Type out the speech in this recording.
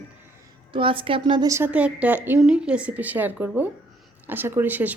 তো আজকে আপনাদের সাথে একটা unique recipe share করব। আশা করি শেষ।